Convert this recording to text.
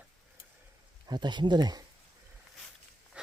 아따 힘드네.